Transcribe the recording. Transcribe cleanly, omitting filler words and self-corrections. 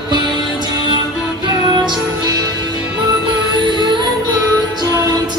ไปจากปากกาฉัน มองไม่เห็นหัวใจ